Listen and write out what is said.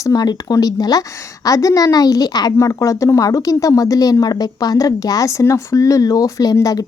ಮಾಡಿಟ್ಕೊಂಡಿದ್ನಲ್ಲ, ಅದನ್ನು ನಾ ಇಲ್ಲಿ ಆ್ಯಡ್ ಮಾಡ್ಕೊಳ್ಳೋದನ್ನು. ಮಾಡೋಕ್ಕಿಂತ ಮೊದಲು ಏನು ಮಾಡಬೇಕಪ್ಪ ಅಂದ್ರೆ ಗ್ಯಾಸನ್ನು ಫುಲ್ಲು ಲೋ ಫ್ಲೇಮ್ದಾಗ.